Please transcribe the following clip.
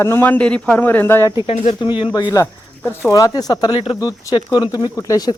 Hanuman dairy form रेंदा या ठिकाणी जर तुम्ही येऊन बघितला तर 16 ते 17 लिटर दूध चेक करून तुम्ही कुठल्याही.